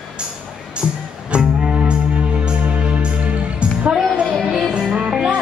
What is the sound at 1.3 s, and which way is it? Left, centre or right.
Music, right.